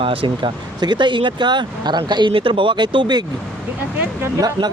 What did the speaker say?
Asin ka. Sige tay, ingat ka. Arang kainit ra bawa kay tubig. Di sir,